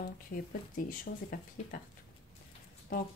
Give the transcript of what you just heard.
Donc, il n'y a pas des choses éparpillées partout. Donc,